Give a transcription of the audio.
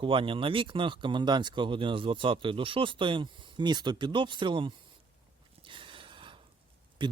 На вікнах, комендантська година з 20 до 6, місто під обстрілом.